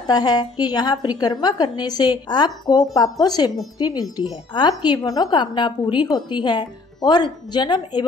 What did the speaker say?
है कि यहाँ परिक्रमा करने से आपको पापों से मुक्ति मिलती है, आपकी मनोकामना पूरी होती है और जन्म एवं।